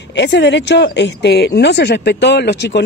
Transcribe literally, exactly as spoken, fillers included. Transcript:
Ese derecho este, no se respetó, los chicos.